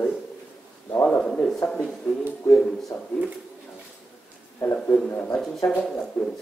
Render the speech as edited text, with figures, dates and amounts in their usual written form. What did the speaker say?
Đó là vấn đề xác định cái quyền sở hữu, hay là quyền, nói chính xác là quyền.